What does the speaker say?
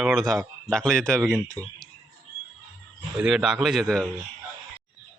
করে থাক, ডাকলে যেতে হবে কিন্তু, ওইদিকে ডাকলে যেতে হবে।